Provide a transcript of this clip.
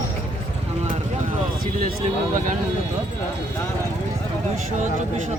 আমার সিডলেস লেবু বাগান মূলত 224।